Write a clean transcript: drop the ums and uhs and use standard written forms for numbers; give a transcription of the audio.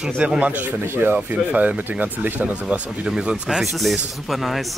Schon sehr romantisch finde ich hier auf jeden Fall mit den ganzen Lichtern und sowas und wie du mir so ins Gesicht bläst. Super nice.